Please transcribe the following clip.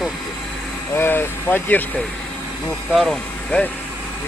С поддержкой с двух сторон, да?